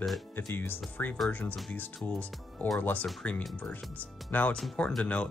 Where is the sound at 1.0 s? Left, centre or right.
Left.